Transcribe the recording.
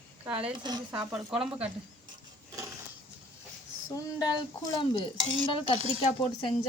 காலையில் செஞ்ச சாப்பாடு குழம்பு காட்டு. சுண்டல் குழம்பு, சுண்டல் கத்திரிக்காய் போட்டு செஞ்ச.